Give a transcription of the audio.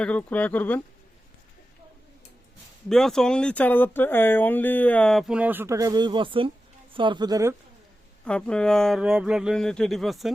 ক্রয় করবেন। বিয়ার্স, only 4000, only 1500 টাকায় বেবি পাচ্ছেন 4 ফেদারের। আপনারা র ব্লাড লাইনে টেডি পাচ্ছেন।